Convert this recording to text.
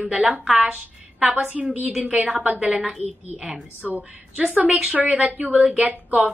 Dalang cash, tapos hindi din kayo nakapagdala ng ATM. So, just to make sure that you will get covered.